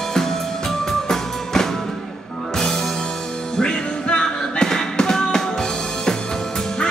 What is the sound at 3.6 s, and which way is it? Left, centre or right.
Music, left.